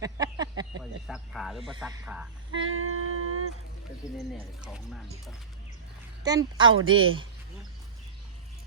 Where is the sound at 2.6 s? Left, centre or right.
Right.